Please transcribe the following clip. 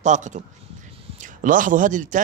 طاقته. لاحظوا هذه.